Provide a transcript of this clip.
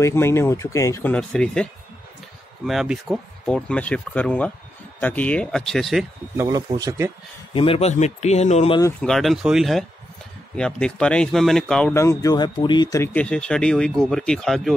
एक महीने हो चुके हैं इसको नर्सरी से। मैं अब इसको पॉट में शिफ्ट करूँगा ताकि ये अच्छे से डेवलप हो सके। ये मेरे पास मिट्टी है, normal garden soil है, ये आप देख पा रहे हैं। इसमें मैंने काव डंग जो है पूरी तरीके से सड़ी हुई गोबर की खाद जो।